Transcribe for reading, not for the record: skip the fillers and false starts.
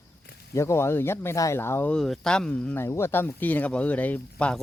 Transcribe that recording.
เดี๋ยวก็ว่ายัดไม่ได้แล้วตั้มไหนว่าตั้มตีนะครับว่าได้ปลา